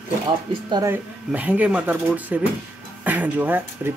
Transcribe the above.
तो आप इस तरह महंगे मदरबोर्ड से भी जो है।